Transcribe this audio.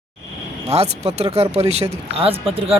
आज पत्रकार परिषद. आज पत्रकार.